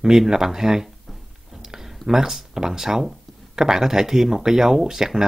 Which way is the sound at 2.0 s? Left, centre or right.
Centre.